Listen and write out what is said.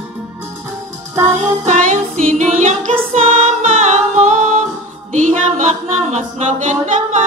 Tayo, tayo, sino yung kasama mo? Di hamak na mas maganda pa.